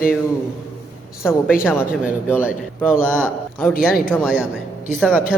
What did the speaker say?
သေးဘူး။စက်ကိုပိတ်ချမှဖြစ်မယ်လို့ပြောလိုက်တယ်။ပရောက်လာကငါတို့ဒီကနေထွက်မှရမယ်။ဒီစက်ကဖြတ်